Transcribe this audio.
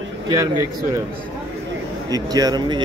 2,5ga 2 so'rayapmiz. 2,5ga.